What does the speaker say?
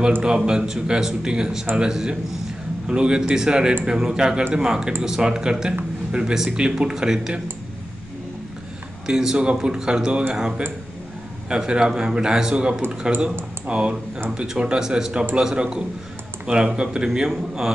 Double top बन चुका है, शूटिंग है, सारा चीज़ें। हम लोग ये तीसरा रेट पे हम लोग क्या करते हैं, मार्केट को शॉर्ट करते हैं, फिर बेसिकली पुट खरीदते हैं। 300 का पुट खरीदो यहाँ पे, या फिर आप यहाँ पे 250 का पुट खरीदो और यहाँ पे छोटा सा स्टॉप लॉस रखो और आपका प्रीमियम।